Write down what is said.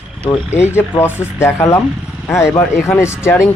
তো এই যে প্রসেস দেখালাম, হ্যাঁ, এবার এখানে স্টিয়ারিং।